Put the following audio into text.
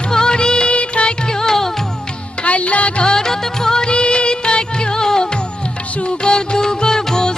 ফরি থাইক্যুম, হাইল্লা ঘরত ফরি থাইক্যুম, সুগর দুগর বোঝা।